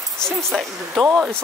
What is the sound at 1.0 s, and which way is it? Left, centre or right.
Speech, centre.